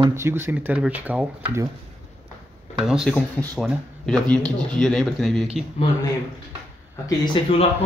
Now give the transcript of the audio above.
Antigo cemitério vertical, entendeu? Eu não sei como funciona. Eu já vim aqui de dia, lembra que nem veio aqui? Mano, lembro. Aquele você viu lá.